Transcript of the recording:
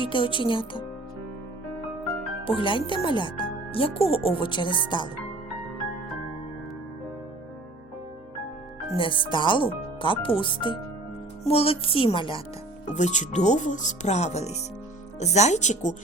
Оченята. Погляньте, малята, якого овоча не стало? Не стало капусти. Молодці, малята, ви чудово справились. Зайчику.